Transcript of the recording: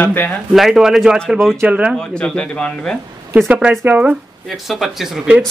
आते हैं लाइट वाले जो आजकल बहुत चल रहे हैं, बहुत चल रहे हैं डिमांड में। किसका प्राइस क्या होगा? 125 रुपये।